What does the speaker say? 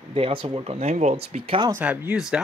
They also work on 9 volts because I've used that.